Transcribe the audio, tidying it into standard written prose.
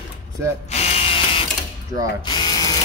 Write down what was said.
Set. Dry.